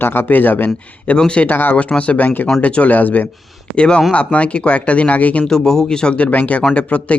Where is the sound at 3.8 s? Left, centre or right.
Left.